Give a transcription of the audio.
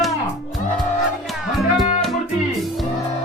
Mangalmurti.